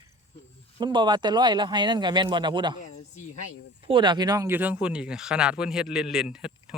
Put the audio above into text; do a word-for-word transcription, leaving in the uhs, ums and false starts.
มันบ่ว่าแต่ร้อยแล้วให้นั่นก็แม่นบ่นะพูดอ่ะ แม่นสี่ให้ พูดอ่ะพี่น้องอยู่เทิงพุ่นอีกนะขนาดเพิ่นเฮ็ดเล่นๆเฮ็ด